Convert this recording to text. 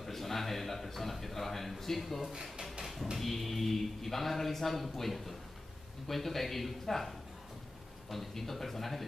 Personajes, las personas que trabajan en el Musirco, y van a realizar un cuento que hay que ilustrar con distintos personajes de